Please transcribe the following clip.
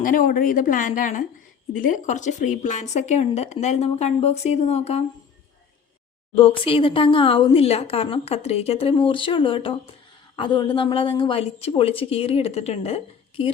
അങ്ങനെ ഓർഡർ ചെയ്ത പ്ലാന്റാണ്. ഇതിൽ കുറച്ച് ഫ്രീ പ്ലാന്റ്സ് ഒക്കെ ഉണ്ട്. എന്തായാലും നമുക്ക് അൺബോക്സ് ചെയ്ത് നോക്കാം. ബോക്സ് ചെയ്തിട്ട് അങ്ങ് ആവുന്നില്ല, കാരണം കത്രികയ്ക്ക് അത്രയും മൂർച്ചയുള്ളൂ കേട്ടോ. അതുകൊണ്ട് നമ്മളതങ്ങ് വലിച്ച് പൊളിച്ച് കീറി എടുത്തിട്ടുണ്ട്. കീറി.